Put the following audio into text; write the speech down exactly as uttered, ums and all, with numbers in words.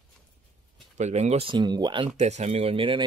Pues vengo sin guantes, amigos. Miren ahí.